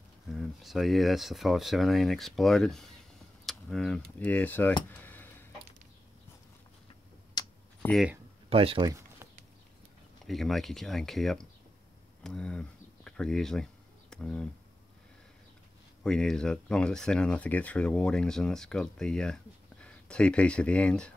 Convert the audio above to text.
So yeah, that's the 517 exploded. Yeah, so yeah, basically you can make your own key up pretty easily. All you need is, as long as it's thin enough to get through the wardings and it's got the T-piece at the end.